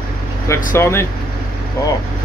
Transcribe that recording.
Kleksony. O.